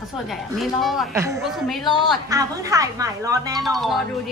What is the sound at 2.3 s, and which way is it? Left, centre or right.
A woman's voice, centre.